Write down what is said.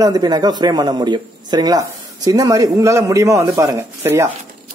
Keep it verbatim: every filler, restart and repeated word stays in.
வந்து பின்னாக்கா ஃப்ரேம் பண்ண முடியும். சரிங்களா? ஸோ இந்த மாதிரி உங்களால முடியுமா வந்து பாருங்க. சரியா?